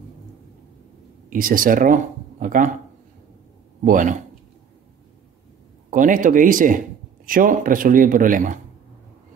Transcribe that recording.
Y se cerró acá. Bueno, con esto que hice, yo resolví el problema.